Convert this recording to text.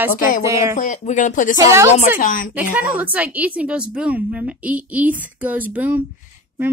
Okay, we're gonna play it. We're gonna play the song one more time. That kind of looks like Ethan Goes Boom. Remember, Eth Goes Boom.